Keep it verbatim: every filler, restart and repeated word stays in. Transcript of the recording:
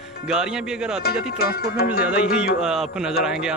गाड़ियाँ भी अगर आती जाती ट्रांसपोर्ट में भी ज़्यादा यही आपको नज़र आएंगे।